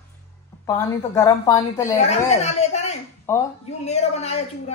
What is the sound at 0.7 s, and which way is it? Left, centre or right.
A woman's voice, centre.